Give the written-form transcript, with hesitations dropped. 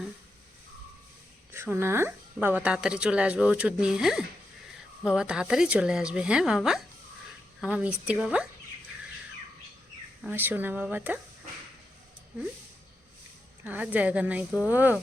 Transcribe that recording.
সোনা বাবা তাড়াতাড়ি চলে আসবে ওষুধ নিয়ে। হ্যাঁ বাবা তাড়াতাড়ি চলে আসবে। হ্যাঁ বাবা, আমার মিষ্টি বাবা, আমার সোনা বাবাটা। আর জায়গা নাই গো।